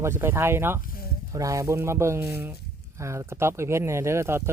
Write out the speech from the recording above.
ว่าสิไปไทยเนาะ บ่ได้บุญมาเบิ่ง กระต๊อบไอ้เพชรเนี่ยเด้อต่อเติ